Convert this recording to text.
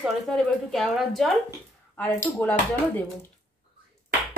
স্তরে স্তরে এবার একটু কেওড়ার জল আর একটু গোলাপ জলও দেবো।